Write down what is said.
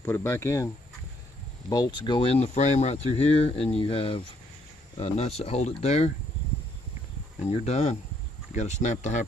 Put it back in. Bolts go in the frame right through here, and you have nuts that hold it there, and you're done. You got to snap the high